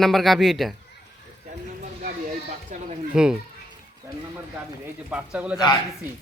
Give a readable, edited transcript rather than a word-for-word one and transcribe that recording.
Number গাভী এটা। 4 নম্বর গাভী, এই বাচ্চাটা দেখেন। 4 নম্বর গাভী, এই যে বাচ্চাগুলো যা দিছি।